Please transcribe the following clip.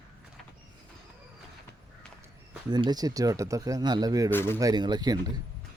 ഇതിന്റെ ചുറ്റുവട്ടത്തൊക്കെ നല്ല വീടുകളും കാര്യങ്ങളൊക്കെ ഉണ്ട്.